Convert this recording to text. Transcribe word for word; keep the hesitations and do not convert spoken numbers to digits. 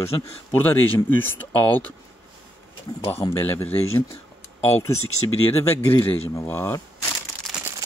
Görsün. Burada rejim üst, alt. Baxın, belə bir rejim. Alt üst ikisi bir yerdə və grill rejimi var.